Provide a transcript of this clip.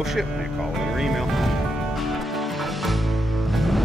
Ship me a call in or email.